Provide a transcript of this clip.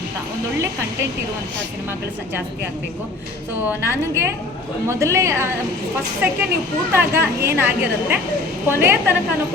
ಅಂತ ಒಂದೊಳ್ಳೆ ಕಂಟೆಂಟ್ ಇರುವಂಥ ಸಿನಿಮಾಗಳು ಸಹ ಜಾಸ್ತಿ ಆಗಬೇಕು. ಸೊ ನನಗೆ ಮೊದಲನೇ ಫಸ್ಟ್ ಸೆಕೆಂಡ್ ನೀವು ಕೂತಾಗ ಏನಾಗಿರುತ್ತೆ, ಕೊನೆಯ ತನಕನೂ.